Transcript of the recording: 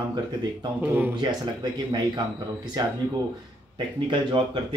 करते देखता हूँ तो मुझे ऐसा लगता है कि मैं ही काम कर रहा हूँ। किसी आदमी को टेक्निकल जॉब करते।